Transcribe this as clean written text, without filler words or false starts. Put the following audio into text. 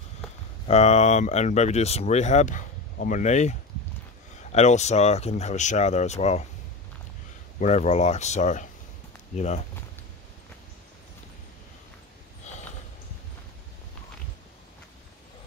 And maybe do some rehab on my knee. And also I can have a shower there as well, whenever I like, so, you know.